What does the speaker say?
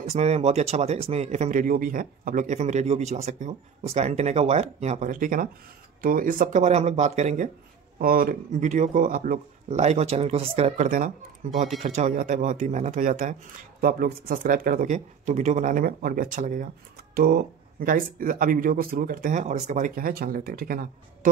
इसमें बहुत ही अच्छा बात है, इसमें FM radio भी है, आप लोग FM radio भी चला सकते हो। उसका एंटीना का वायर यहाँ पर है, ठीक है ना। तो इस सब के बारे में हम लोग बात करेंगे। और वीडियो को आप लोग लाइक और चैनल को सब्सक्राइब कर देना, बहुत ही खर्चा हो जाता है, बहुत ही मेहनत हो जाता है, तो आप लोग सब्सक्राइब कर दोगे तो वीडियो बनाने में और भी अच्छा लगेगा। तो गाइस अभी वीडियो को शुरू करते हैं और इसके बारे में क्या है जान लेते हैं, ठीक है ना। तो।